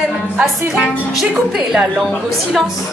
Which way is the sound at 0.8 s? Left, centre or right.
Centre.